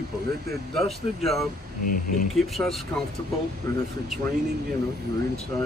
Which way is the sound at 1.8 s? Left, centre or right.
Left.